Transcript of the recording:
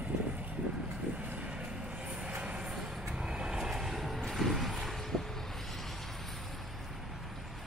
(no speech)